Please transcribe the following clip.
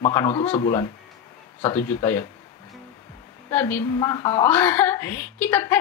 Makan untuk sebulan 1 juta ya? Lebih mahal. Kita.